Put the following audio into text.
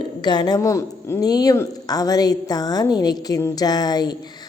கணமும் நீயும் அவரைத்தான் நினைக்கின்றாய்.